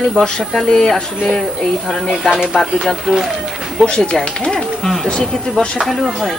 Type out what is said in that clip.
বর্ষাকালে আসলে এই ধরনের গানের বাদ্যযন্ত্র বসে যায়, হ্যাঁ, তো সেক্ষেত্রে বর্ষাকালেও হয়।